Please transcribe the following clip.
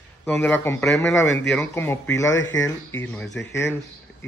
Donde la compré me la vendieron como pila de gel y no es de gel.